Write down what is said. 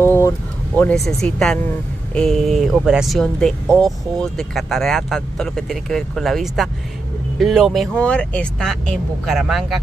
O necesitan operación de ojos, de catarata, todo lo que tiene que ver con la vista. Lo mejor está en Bucaramanga.